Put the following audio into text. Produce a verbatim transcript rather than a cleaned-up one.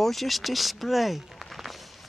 Gorgeous display.